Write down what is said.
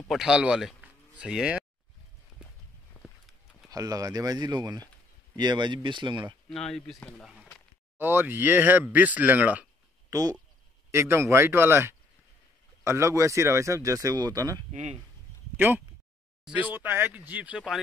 पठाल वाले सही है यार, हल लगा दिया भाई जी लोगों ने। ये है भाई जी 20 लंगड़ा। हाँ ये 20 लंगड़ा। हाँ। और ये है 20 लंगड़ा, तो एकदम वाइट वाला है, अलग वैसी रहा भाई साहब जैसे वो होता ना। क्यों से होता है कि जीप से पानी।